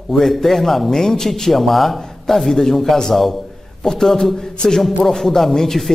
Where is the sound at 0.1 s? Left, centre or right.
Centre.